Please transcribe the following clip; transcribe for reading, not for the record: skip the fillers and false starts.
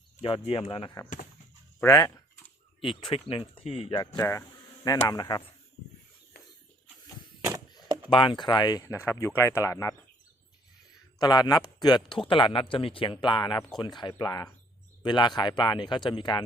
ยอดเยี่ยมแล้วนะครับ และ อีกทริคหนึ่งที่อยากจะแนะนำนะครับ บ้านใครนะครับอยู่ใกล้ตลาดนัด ตลาดนัดเกือบทุกตลาดนัดจะมีเขียงปลานะครับ คนขายปลา เวลาขายปลาเนี่ยเขาจะมีการ